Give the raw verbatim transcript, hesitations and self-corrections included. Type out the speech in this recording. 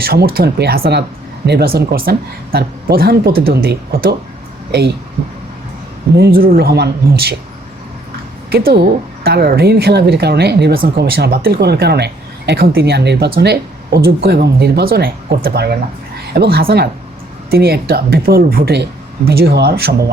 সমর্থন পেয়ে হাসানাত নির্বাচন করছেন। তার প্রধান প্রতিদ্বন্দ্বী হতো এই মঞ্জুরুর রহমান মুন্সি, কিন্তু তার ঋণ খেলাপির কারণে, নির্বাচন কমিশনার বাতিল করার কারণে এখন তিনি আর নির্বাচনে অযোগ্য এবং নির্বাচনে করতে পারবেন না। এবং হাসানাত তিনি একটা বিপুল ভোটে বিজয়ী হওয়ার সম্ভাবনা।